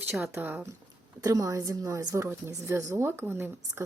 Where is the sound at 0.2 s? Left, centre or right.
Right.